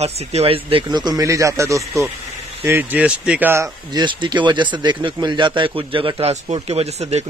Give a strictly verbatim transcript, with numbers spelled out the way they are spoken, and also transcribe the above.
हर city wise देखने को मिल ही जाता है दोस्तों। ये G S T का G S T की वजह से देखने को मिल जाता है, कुछ जगह ट्रांसपोर्ट की वजह से देखने।